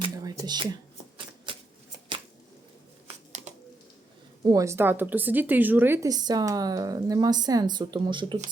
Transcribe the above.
Давайте ще. Ось, да, тобто сидіти і журитися нема сенсу, тому що тут.